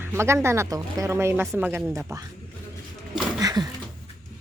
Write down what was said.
Maganda na to, pero may mas maganda pa.